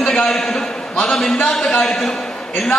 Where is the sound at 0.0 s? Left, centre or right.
Centre.